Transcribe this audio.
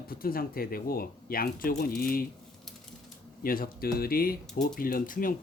붙은 상태 되고, 양쪽은 이 녀석들이 보호필름 투명.